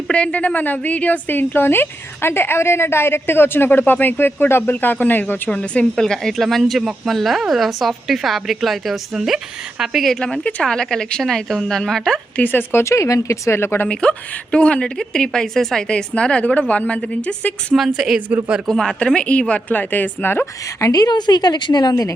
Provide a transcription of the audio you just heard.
ఇప్పుడు ఏంటంటే మన వీడియోస్ దీంట్లోని అంటే ఎవరైనా డైరెక్ట్గా వచ్చినా కూడా పాపం ఎక్కువ ఎక్కువ డబ్బులు కాకుండా ఇదిగో చూడండి, సింపుల్గా ఇట్లా మంచి మొక్కమల్ల సాఫ్ట్ ఫ్యాబ్రిక్లో అయితే వస్తుంది. హ్యాపీగా ఇట్లా మనకి చాలా కలెక్షన్ అయితే ఉందన్నమాట, తీసేసుకోవచ్చు. ఈవెన్ కిడ్స్ వేర్లో కూడా మీకు 200కి 3 పీసెస్ అయితే ఇస్తున్నారు. అది కూడా 1 మంత్ నుంచి 6 months age group వరకు మాత్రమే ఈ వర్క్లో అయితే ఇస్తున్నారు. అండ్ ఈ రోజు ఈ కలెక్షన్ ఎలా ఉంది?